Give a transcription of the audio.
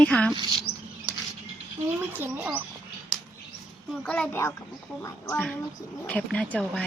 ครับ นี่มันเขียนไม่ออก หนูก็เลยไปเอากับคุณครูใหม่ว่าอันนี้มันเขียนไม่ออก แคปหน้าจอไว้